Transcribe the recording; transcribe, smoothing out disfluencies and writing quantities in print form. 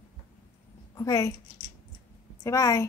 Okay. Say bye.